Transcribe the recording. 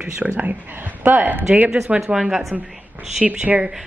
Stores out here. But Jacob just went to one, got some sheep's hair.